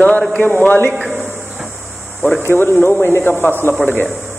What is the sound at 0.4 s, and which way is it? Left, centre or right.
Speech, left.